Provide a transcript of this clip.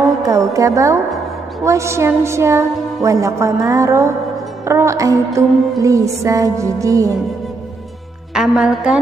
Kawkabaw wasyamsa wal qamara ra'aitum li sajidin. Amalkan.